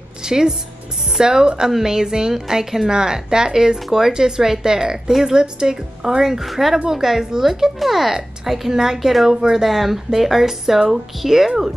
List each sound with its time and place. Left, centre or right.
0.2 s a woman's voice: centre